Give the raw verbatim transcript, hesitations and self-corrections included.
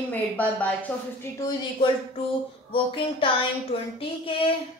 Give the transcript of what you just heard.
Made by bike. So fifty-two is equal to walking time twenty K.